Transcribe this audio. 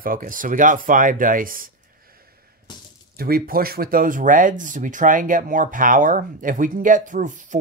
Focus. So we got 5 dice. Do we push with those reds? Do we try and get more power? If we can get through